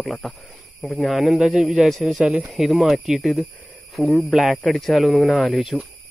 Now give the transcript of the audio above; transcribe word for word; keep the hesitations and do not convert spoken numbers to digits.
കേട്ടോ. അപ്പോൾ ഞാനെന്താ വിചാരിച്ചതെന്ന് വെച്ചാൽ ഇത് മാറ്റിയിട്ട് ഇത് ഫുൾ ബ്ലാക്ക് അടിച്ചാലോ എന്നിങ്ങനെ ആലോചിച്ചു.